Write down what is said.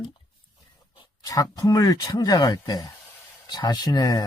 작품을 창작할 때 자신의